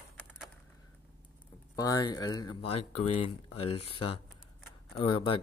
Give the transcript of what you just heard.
Bye, bye Queen Elsa. Bye.